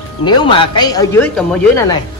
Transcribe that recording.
Nếu mà cái ở dưới chùm ở dưới này này.